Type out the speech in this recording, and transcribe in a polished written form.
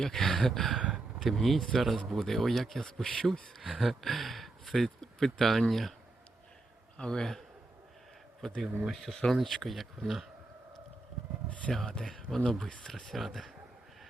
Як темніть зараз буде, ой, як я спущусь, це питання. Але подивимося сонечко, як воно сяде, воно швидко сяде.